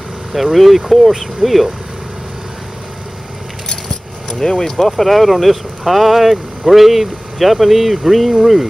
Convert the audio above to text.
That really coarse wheel. And then we buff it out on this high grade Japanese green roux.